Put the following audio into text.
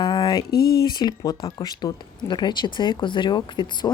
І Сільпо також тут. До речі, цей козирьок від